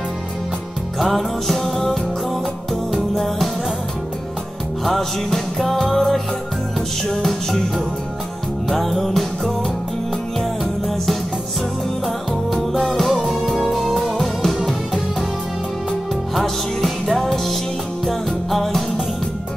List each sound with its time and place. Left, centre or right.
0.9 s music: centre
4.8 s music: centre
10.6 s music: centre
12.4 s music: centre
16.3 s music: centre